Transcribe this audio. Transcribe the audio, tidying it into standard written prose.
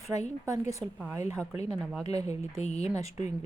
Frying ಪ್ಯಾನ್ಗೆ ಸ್ವಲ್ಪ oil ಹಾಕೊಳ್ಳಿ. ನಾನು ಆವಾಗಲೇ ಹೇಳಿದ್ದೆ ಏನಷ್ಟು.